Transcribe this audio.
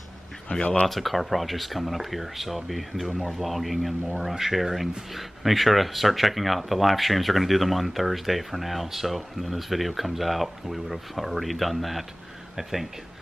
I've got lots of car projects coming up here, so I'll be doing more vlogging and more sharing. Make sure to start checking out the live streams. We're going to do them on Thursday for now, so when this video comes out, we would have already done that, I think.